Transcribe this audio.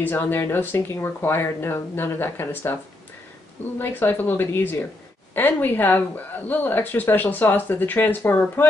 on there, no syncing required, none of that kind of stuff. It makes life a little bit easier. And we have a little extra special sauce that the Transformer Prime